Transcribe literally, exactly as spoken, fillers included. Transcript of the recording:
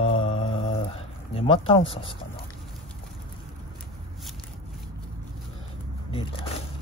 ネマタンサスかな。で、